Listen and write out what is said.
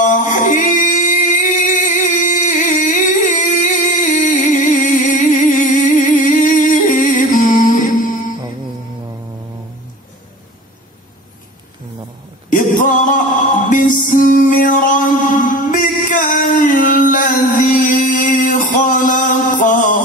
Iqra bismi rabbikal ladzi khalaq.